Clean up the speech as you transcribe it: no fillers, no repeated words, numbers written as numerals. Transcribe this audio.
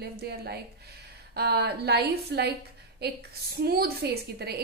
Live their life like एक smooth face की तरह।